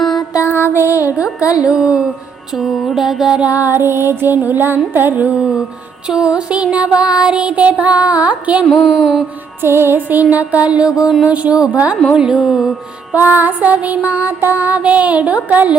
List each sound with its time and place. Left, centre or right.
0.0 s music: centre
0.8 s music: left
1.4 s speech: left
1.6 s music: centre
3.4 s music: right
3.7 s music: right
6.1 s music: centre
8.6 s speech: centre
8.9 s music: centre
9.6 s music: right; by 12.7 s centre
13.1 s music: right